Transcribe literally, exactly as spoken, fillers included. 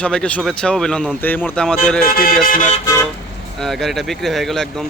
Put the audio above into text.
সবাইকে শুভেচ্ছা ও অভিনন্দন। তো এই মুহূর্তে আমাদের টিভিএস মেট্রো গাড়িটা বিক্রি হয়ে গেল একদম।